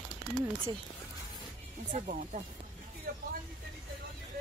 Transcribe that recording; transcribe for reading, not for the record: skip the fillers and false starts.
Nse, nse bong ta.